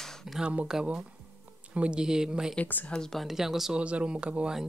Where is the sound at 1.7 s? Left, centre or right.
Right.